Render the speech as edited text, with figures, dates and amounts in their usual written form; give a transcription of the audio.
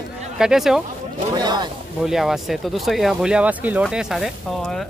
कटे से हो? भोलियावास से। तो दोस्तों यह भोलियावास की लोट है सारे और।